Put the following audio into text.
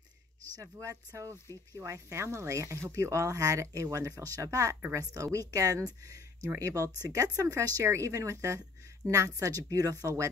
Shavua Tov, BPY family. I hope you all had a wonderful Shabbat, a restful weekend. You were able to get some fresh air even with the not such beautiful weather.